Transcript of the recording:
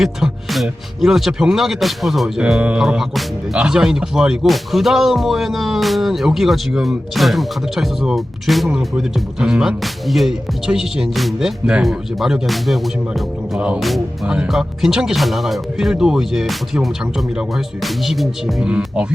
겠다. 이러다 진짜 병나겠다 싶어서 이제 바로 바꿨습니다. 디자인이 9R이고 그 다음에는 여기가 지금 차가 좀 가득 차 있어서 주행 성능을 보여드리지 못하지만 이게 2000cc 엔진인데 또 이제 마력이 한 250마력 정도 나오고 하니까 괜찮게 잘 나가요. 휠도 이제 어떻게 보면 장점이라고 할 수 있고 20인치 휠이.